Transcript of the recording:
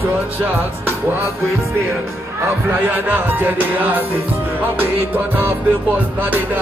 Run sharks, walk with snake. I fly and out to the artist. I me turn off the bulb, not the.